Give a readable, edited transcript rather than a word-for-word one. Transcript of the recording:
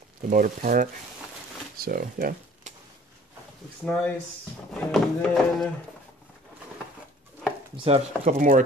The motor part. So yeah, looks nice. And then just have a couple more